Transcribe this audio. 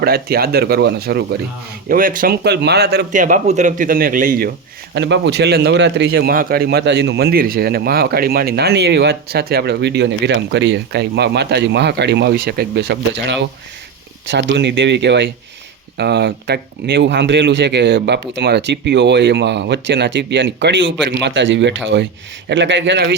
આપણે આજથી આદર કરવાનો શરૂ કરી. એવો એક સંકલ્પ મારા તરફથી, આ બાપુ તરફથી તમે એક લઈ લો. અને બાપુ, છેલ્લે નવરાત્રિ છે, મહાકાળી માતાજીનું મંદિર છે અને મહાકાળી માની નાની એવી વાત સાથે આપણે વિડીયોને વિરામ કરીએ. કાંઈ માતાજી મહાકાળી મા વિશે કંઈક બે શબ્દ જણાવો. સાધુની દેવી કહેવાય. કાંઈક મેં એવું સાંભળેલું છે કે બાપુ તમારા ચીપીઓ હોય, એમાં વચ્ચેના ચીપિયાની કડી ઉપર માતાજી બેઠા હોય, એટલે કંઈક એના.